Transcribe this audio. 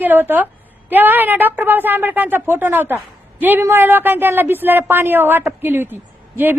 केलं होतं तेव्हा आहे ना डॉक्टर बाबासाहेब आंबेडकरांचा फोटो नव्हता. जे भीम लोकांनी त्यांना बिसलेल्या पाणी वाटप केली होती. जे.